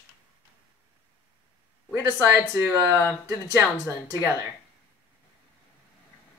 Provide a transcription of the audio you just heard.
We decided to do the challenge then, together.